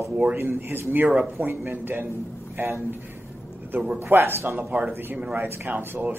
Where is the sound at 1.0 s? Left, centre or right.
Right.